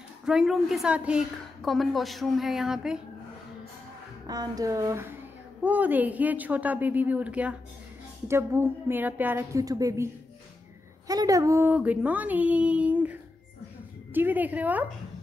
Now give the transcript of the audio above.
Drawing room के साथ एक कॉमन वॉशरूम है यहाँ पे। एंड वो देखिए छोटा बेबी भी उठ गया, डब्बू मेरा प्यारा cute baby. Hello Dabbu, good morning. TV देख रहे हो आप?